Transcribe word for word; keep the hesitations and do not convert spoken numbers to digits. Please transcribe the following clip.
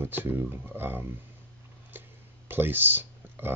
To um, place.